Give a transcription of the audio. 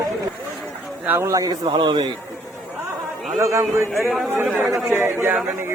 আগুন লাগে গেছে ভালোভাবে। ভালো কাম করেছে যে আমরা নাকি।